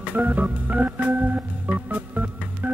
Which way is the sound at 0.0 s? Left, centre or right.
Right.